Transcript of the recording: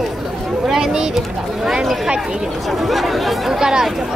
ここら辺でいいですか？ここら辺で帰っていいですか？ここから。